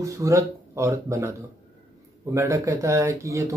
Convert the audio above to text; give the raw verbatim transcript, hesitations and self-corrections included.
खूबसूरत औरत बना दो। वो मेंढक कहता है कि ये तुम।